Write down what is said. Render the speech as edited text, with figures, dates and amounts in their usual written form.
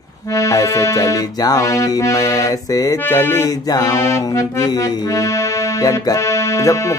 ऐसे चली जाऊंगी मैं, ऐसे चली जाऊंगी। या जब।